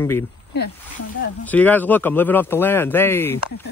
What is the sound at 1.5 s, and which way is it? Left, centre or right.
Speech, centre.